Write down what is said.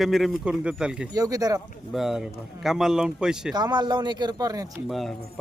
कमी रमी करून देताल की? योग्य दरात. बरं बरं कामाला लावून पैसे? कामाला लावून एक रुपयावर न्यायची. बरं बरं.